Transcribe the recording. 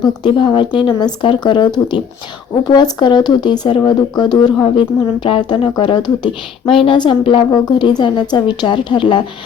भक्तिभावाने नमस्कार करत होती, उपवास करत होती, सर्व दुःख दूर व्हावीत म्हणून प्रार्थना करत होती. महिना संपला व घरी जाण्याचा विचार ठरला.